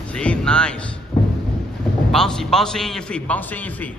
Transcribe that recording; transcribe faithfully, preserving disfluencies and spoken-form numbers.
See, nice. Bouncy, bouncy in your feet, bouncy in your feet.